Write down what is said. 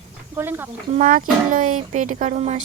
মা কিনলো এই পেটগাড়ু মাছ।